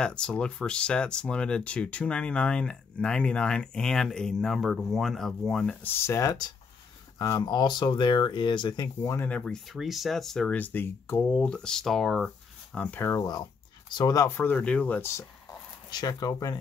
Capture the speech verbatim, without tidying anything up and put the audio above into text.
So look for sets limited to two ninety-nine, ninety-nine, and a numbered one of one set. Um, also, there is, I think, one in every three sets, there is the gold star um, parallel. So without further ado, let's check open.